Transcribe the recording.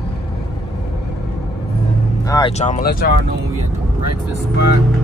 All right, you all, I'm going to let you all know when we at the breakfast spot.